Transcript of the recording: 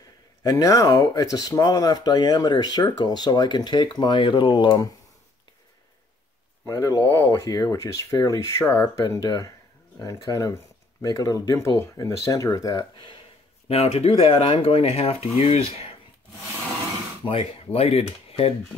And now it's a small enough diameter circle so I can take my little awl here, which is fairly sharp, and kind of make a little dimple in the center of that. Now to do that, I'm going to have to use my lighted head.